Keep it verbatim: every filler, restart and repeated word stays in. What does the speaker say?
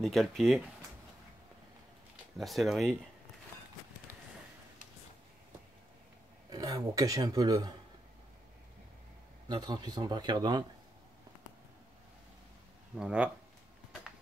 Les cale-pieds, la sellerie. Là, pour cacher un peu le, la transmission par cardan. Voilà.